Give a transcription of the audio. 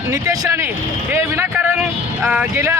नितेश राणे हे विनाकारण गेल्या.